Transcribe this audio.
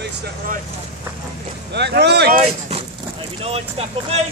Step right. Back right. Navy 9, stack on me.